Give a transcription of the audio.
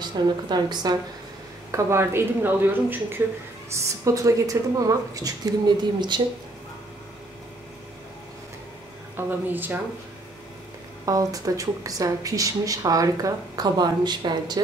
Ne kadar güzel kabardı. Elimle alıyorum çünkü spatula getirdim ama küçük dilimlediğim için alamayacağım. Altı da çok güzel pişmiş, harika kabarmış bence.